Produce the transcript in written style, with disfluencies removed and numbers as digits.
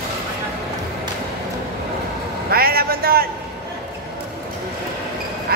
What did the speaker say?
Kaya laban doon.